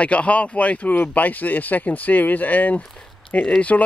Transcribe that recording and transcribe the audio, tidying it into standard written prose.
I got halfway through basically a second series and it's all